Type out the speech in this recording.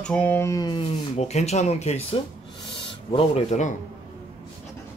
좀 뭐 괜찮은 케이스? 뭐라 그래야 되나?